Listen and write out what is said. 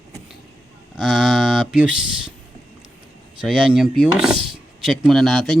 Fuse. So yan yung fuse. Check muna natin.